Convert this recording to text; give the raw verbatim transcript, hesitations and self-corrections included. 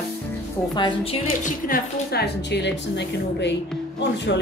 Four thousand tulips, you can have four thousand tulips and they can all be on a trolley.